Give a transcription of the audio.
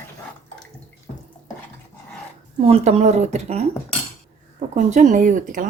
3 tumbler ஊற்றிருக்கேன். இப்போ கொஞ்சம் நெய் ஊற்றிக்கலாம்.